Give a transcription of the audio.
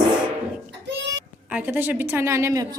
Arkadaşlar, bir tane annem yapacak.